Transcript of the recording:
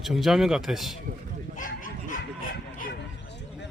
정지화면 같아, 씨.